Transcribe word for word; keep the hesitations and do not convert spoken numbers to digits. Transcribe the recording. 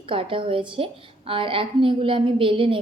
কাটা হয়েছে। আর এখন এগুলো আমি বেলে নেব।